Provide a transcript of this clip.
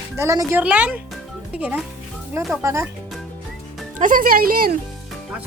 Dala ni Jorlan? Sige na. Luto ka na. Asan si Eileen?